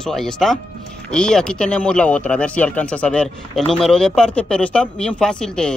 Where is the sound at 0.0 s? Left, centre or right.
Centre.